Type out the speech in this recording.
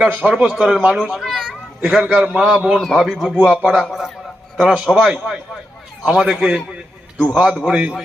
সর্বস্তরের মানুষ, এখানকার মা বোন ভাবি বুবু আপারা, তারা সবাই আমাদেরকে দুহাত ভরে।